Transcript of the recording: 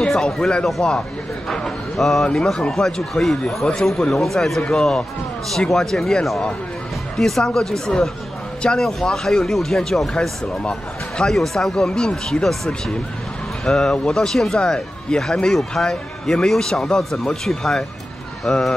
找回来的话，你们很快就可以和周滚龙在这个西瓜见面了啊。第三个就是嘉年华还有6天就要开始了嘛，它有3个命题的视频，我到现在也还没有拍，也没有想到怎么去拍。